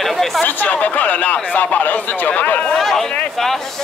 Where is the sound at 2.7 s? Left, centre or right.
Centre.